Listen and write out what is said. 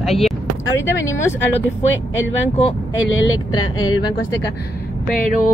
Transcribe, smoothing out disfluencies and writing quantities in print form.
Ayer. Ahorita venimos a lo que fue el banco, el Elektra, el Banco Azteca, pero